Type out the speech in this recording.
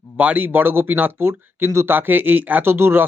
বাড়ি বড়গোপীনাথপুর, কিন্তু তাকে এই এত দূর।